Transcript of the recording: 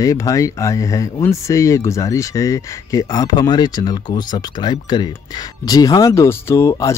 नए भाई आए हैं उनसे ये गुजारिश है कि आप हमारे चैनल को सब्सक्राइब करें। जी हाँ दोस्तों, आज।